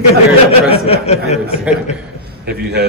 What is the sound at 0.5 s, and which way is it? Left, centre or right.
Speech, centre.